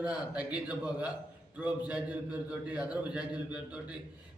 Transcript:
తగ్గించబోగా ట్రోప్ ఛార్జీల పేరుతోటి, అదనపు ఛార్జీల పేరుతోటి.